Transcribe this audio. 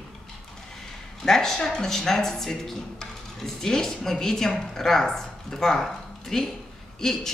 Дальше начинаются цветки. Здесь мы видим раз, два, три и